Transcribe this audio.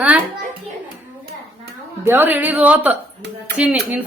ದೇವ್ರ ಇಳಿದು ಹೋತ ಚಿನ್ನಿ ನಿನ್.